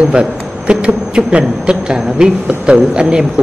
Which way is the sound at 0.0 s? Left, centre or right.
Right.